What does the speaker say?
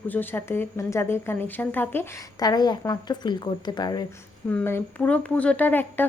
পুজোর সাথে মানে যাদের কানেকশান থাকে তারাই একমাত্র ফিল করতে পারবে। মানে পুরো পুজোটার একটা।